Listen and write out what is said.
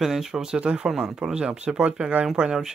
Diferente para você estar reformando. Por exemplo, você pode pegar aí um painel de